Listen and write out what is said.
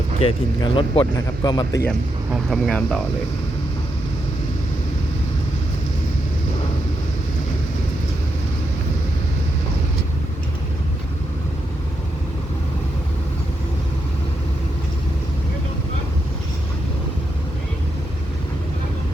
เกียร์ถิ่นกับรถบดนะครับ ก็มาเตรียมพร้อมทำงานต่อเลย